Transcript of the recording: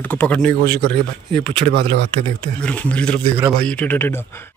को पकड़ने की कोशिश कर रही है भाई। ये पिछड़े बात लगाते हैं, देखते हैं। मेरी तरफ देख रहा है भाई, ये टेढ़ा टेढ़ा।